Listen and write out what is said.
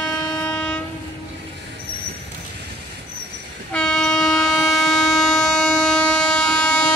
(no speech)